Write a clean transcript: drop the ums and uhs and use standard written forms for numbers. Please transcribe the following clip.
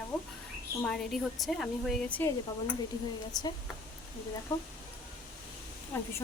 যাবো। তো মা রেডি হচ্ছে, আমি হয়ে গেছি, এই যে বাবানও রেডি হয়ে গেছে। এই যে দেখো, আমি ভীষণ।